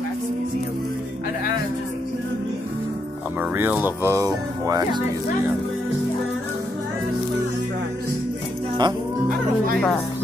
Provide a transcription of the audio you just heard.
Wax Museum. I just. A Marie Laveau Wax Museum. Huh? I don't know why.